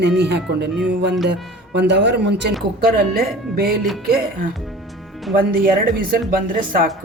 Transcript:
ನೆನೆ ಹಾಕ್ಕೊಂಡೆ. ನೀವು ಒಂದು ಅವರ್ ಮುಂಚೆ ಕುಕ್ಕರಲ್ಲೇ ಬೇಯಲಿಕ್ಕೆ ಒಂದು 2 ವಿಸಲ್ ಬಂದರೆ ಸಾಕು.